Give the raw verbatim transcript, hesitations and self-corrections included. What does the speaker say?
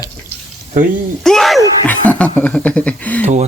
เฮ้ย โทร